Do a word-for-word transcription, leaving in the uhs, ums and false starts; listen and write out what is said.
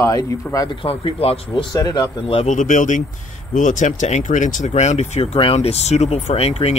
You provide the concrete blocks. We'll set it up and level the building. We'll attempt to anchor it into the ground if your ground is suitable for anchoring.